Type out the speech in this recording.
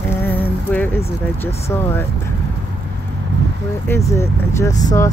And where is it? I just saw it. Where is it? I just saw